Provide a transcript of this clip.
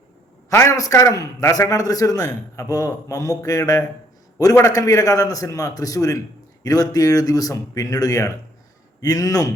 Hi നമസ്കാരം, ദാസേട്ടനാണ് തൃശ്ശൂരിൽ നിന്ന്. അപ്പോൾ മമ്മൂക്കയുടെ ഒരു വടക്കൻ വീരഗാഥ എന്ന സിനിമ തൃശ്ശൂരിൽ 27 ദിവസം പിന്നിടുകയാണ്. ഇന്നും.